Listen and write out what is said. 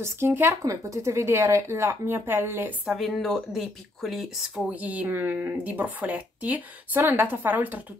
Skincare, come potete vedere la mia pelle sta avendo dei piccoli sfoghi di brufoletti. Sono andata a fare oltretutto